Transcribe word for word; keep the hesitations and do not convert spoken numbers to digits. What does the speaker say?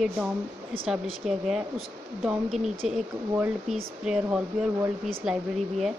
डोम establish किया गया है। उस डोम के नीचे एक world peace prayer hall भी है और world peace library भी है।